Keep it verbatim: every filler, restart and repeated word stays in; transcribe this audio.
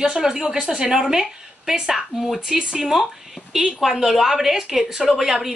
Yo solo os digo que esto es enorme, pesa muchísimo y cuando lo abres, que solo voy a abrir